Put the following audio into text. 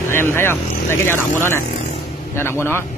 Em thấy không? Đây cái dao động của nó nè, dao động của nó.